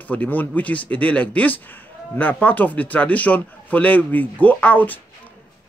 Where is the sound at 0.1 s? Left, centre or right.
Left.